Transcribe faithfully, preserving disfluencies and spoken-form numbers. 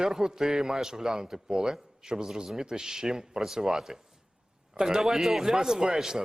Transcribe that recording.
Чергу ти маєш оглянути поле, щоб зрозуміти, з чим працювати. Е, Так давайте І оглянемо. безпечно.